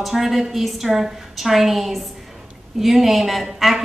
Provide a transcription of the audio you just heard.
Alternative, Eastern, Chinese, you name it.